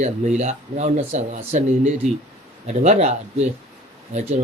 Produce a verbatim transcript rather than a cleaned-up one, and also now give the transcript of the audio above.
မေလနှစ်ထောင့်နှစ်ဆယ့်ငါးစနေနေ့အထိတပတ်တာအတွင်းကျွန်